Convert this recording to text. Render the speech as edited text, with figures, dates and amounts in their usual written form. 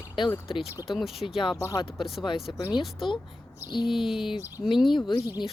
Електричку, тому що я багато пересуваюся по місту, і мені вигідніше.